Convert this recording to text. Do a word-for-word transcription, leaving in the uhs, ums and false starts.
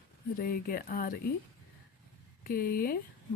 ರೇಗೆ R E K A.